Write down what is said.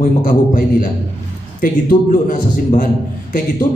Mo'y makahupay nila. Kay gitudlo na sa simbahan. Kay gitudlo.